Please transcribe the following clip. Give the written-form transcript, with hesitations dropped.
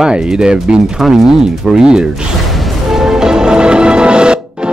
Way they have been coming in for years.